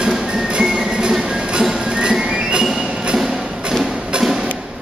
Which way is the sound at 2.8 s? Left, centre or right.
Centre.